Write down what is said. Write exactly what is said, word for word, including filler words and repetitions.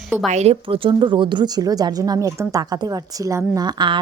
তো বাইরে প্রচণ্ড রোদ্রু ছিল, যার জন্য আমি একদম তাকাতে পারছিলাম না। আর।